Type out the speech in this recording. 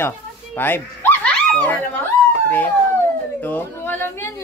5, 4, 3, 2, Alam yan.